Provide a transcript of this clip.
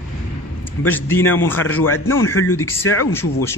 باش الدينامو نخرجوه عندنا ونحلو ديك الساعة ونشوفوا.